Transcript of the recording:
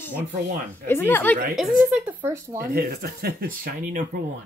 1 for 1. That's easy, Isn't that like, right? Isn't this like the first one? It is. It's shiny number 1.